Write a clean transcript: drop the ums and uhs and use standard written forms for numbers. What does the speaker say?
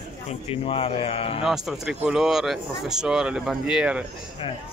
Continuare a... Il nostro tricolore, professore, le bandiere.